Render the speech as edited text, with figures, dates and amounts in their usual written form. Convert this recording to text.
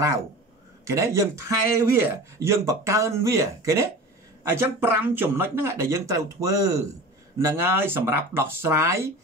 ៅ ឃើញទេ? យើងថែវា យើងបង្កើនវា ឃើញទេ? អញ្ចឹង5ចំណុចហ្នឹងដែលយើងត្រូវធ្វើហ្នឹងហើយ សម្រាប់ដោះស្រាយ។